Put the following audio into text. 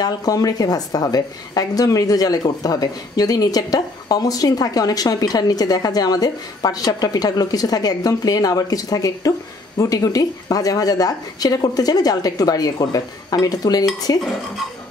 জাল কম রেখে ভাজতে হবে, একদম মৃদু জালে করতে হবে। যদি নিচেরটা অমসৃণ থাকে, অনেক সময় পিঠার নিচে দেখা যায় আমাদের পাটিসাপটা পিঠাগুলো কিছু থাকে একদম প্লেন, আবার কিছু থাকে একটু গুটি গুটি ভাজা ভাজা দাগ, সেটা করতে চাইলে জালটা একটু বাড়িয়ে করবেন। আমি এটা তুলে নিচ্ছি।